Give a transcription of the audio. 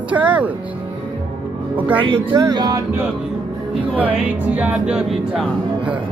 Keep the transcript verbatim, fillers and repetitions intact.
Terrorists. What kind of A T I W. He going A T I W time.